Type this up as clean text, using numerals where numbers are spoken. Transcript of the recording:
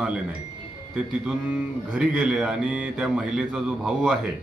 आले नाही. ते तिथून घरी गेले आणि त्या महिलेचा जो भाऊ आहे.